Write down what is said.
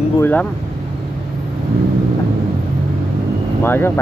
Vui lắm. Mời các bạn.